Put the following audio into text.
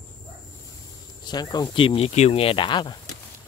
Sáng con chim nhỉ kêu nghe đã rồi.